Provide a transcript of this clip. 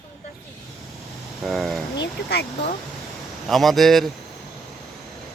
হ্যাঁ। আমি একটু কাটবো। আমাদের।